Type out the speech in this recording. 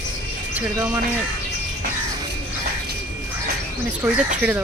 ছেড়ে দেওয়া মানে স্টোরিটা ছেড়ে দেওয়া।